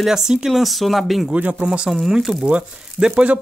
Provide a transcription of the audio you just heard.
Ele assim que lançou na Banggood, uma promoção muito boa. Depois eu